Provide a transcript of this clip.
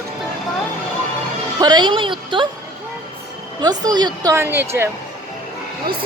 Parayı mı yuttu? Nasıl yuttu anneciğim? Nasıl?